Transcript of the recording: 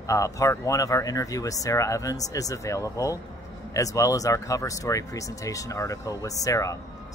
Part one of our interview with Sarah Evans is available, as well as our cover story presentation article with Sarah.